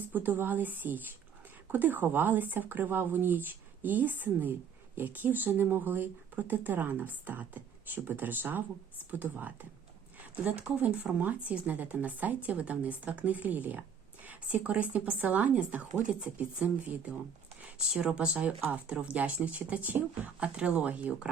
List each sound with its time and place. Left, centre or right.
0.1 s speech: right
17.9 s speech: centre